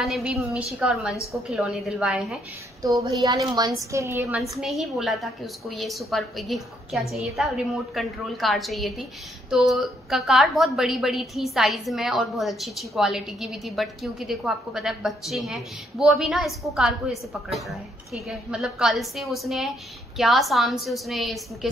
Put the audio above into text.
ने भी मिशिका और मंस को खिलौने दिलवाए हैं। तो भैया ने मंस के लिए, मंस ने ही बोला था कि उसको ये सुपर, ये क्या चाहिए था, remote control car चाहिए थी। तो कार बहुत बड़ी बड़ी थी साइज में और बहुत अच्छी अच्छी क्वालिटी की भी थी, बट क्योंकि देखो आपको पता है बच्चे हैं, वो अभी ना इसको कार को ऐसे पकड़ रहा है, ठीक है, मतलब कल से उसने क्या शाम से उसने इसके।